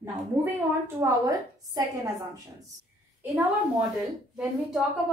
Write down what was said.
Now moving on to our second assumptions. In our model, when we talk about